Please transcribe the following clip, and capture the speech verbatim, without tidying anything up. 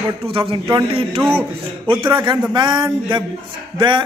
Two thousand twenty-two, Uttarakhand, the man, the the.